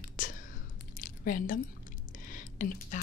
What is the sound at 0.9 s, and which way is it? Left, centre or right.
Squish, left.